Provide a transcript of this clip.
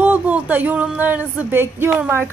Bol bol da yorumlarınızı bekliyorum arkadaşlar.